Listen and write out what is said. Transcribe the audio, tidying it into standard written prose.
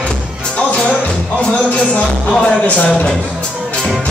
Vamos a ver qué sabe. Vamos a ver qué sabe, pues.